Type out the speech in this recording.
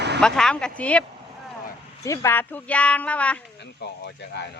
มะขามกับ10 10 บาททุกอย่างแล้ววะ อันกล่องออกจากอ้ายหน่อย.